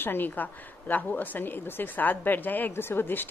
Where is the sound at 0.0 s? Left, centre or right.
Left.